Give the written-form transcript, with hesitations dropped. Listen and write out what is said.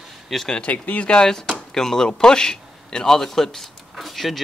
You're just going to take these guys, give them a little push, and all the clips should